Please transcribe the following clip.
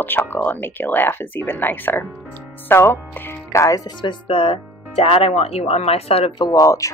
Chuckle and make you laugh is even nicer. So guys, this was the Dad, I Want You on My Side of the Wall.